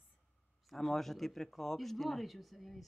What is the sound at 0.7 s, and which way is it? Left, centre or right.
Speech, centre.